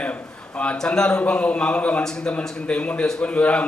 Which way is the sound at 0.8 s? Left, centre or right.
Centre.